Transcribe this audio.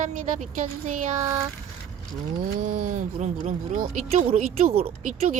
합니다. 비켜주세요. 부릉 부릉 부릉 부릉. 이쪽으로, 이쪽으로, 이쪽이.